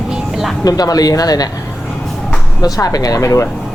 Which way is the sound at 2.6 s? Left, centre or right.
Left.